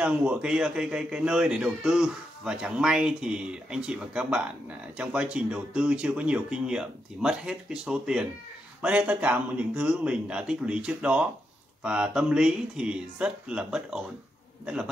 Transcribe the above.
Cái nơi để đầu tư, và chẳng may thì anh chị và các bạn trong quá trình đầu tư chưa có nhiều kinh nghiệm thì mất hết cái số tiền, mất hết tất cả những thứ mình đã tích lũy trước đó, và tâm lý thì rất là bất ổn, rất là.